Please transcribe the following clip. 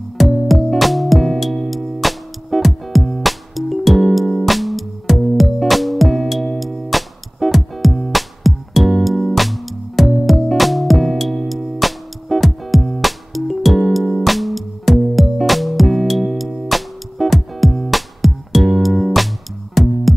(no speech)